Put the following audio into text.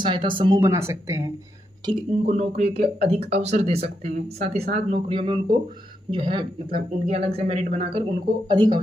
सहायता समूह बना सकते हैं, ठीक, उनको नौकरी के अधिक अवसर दे सकते हैं। साथ ही साथ नौकरियों में उनको जो है मतलब उनके अलग से मेरिट बनाकर उनको अधिक।